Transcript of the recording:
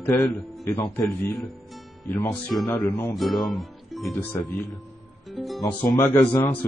Tel est dans telle ville. Il mentionna le nom de l'homme et de sa ville. Dans son magasin se